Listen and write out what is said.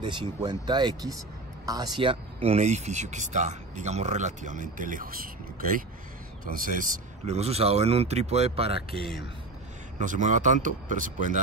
De 50X hacia un edificio que está, digamos, relativamente lejos, ¿ok? Entonces lo hemos usado en un trípode para que no se mueva tanto, pero se pueden dar.